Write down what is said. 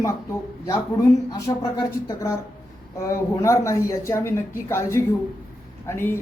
मागतो. यापुढून अशा प्रकारची तक्रार होणार नाही याची आम्ही नक्की काळजी घेऊ आणि.